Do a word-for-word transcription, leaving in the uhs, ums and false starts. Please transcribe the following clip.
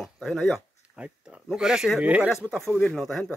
Tá vendo aí, ó? Aí tá. Não carece, não carece botar fogo nele não, tá vendo, pessoal?